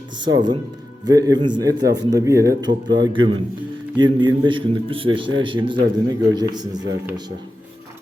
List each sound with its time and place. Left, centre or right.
0.2 s a man's voice: centre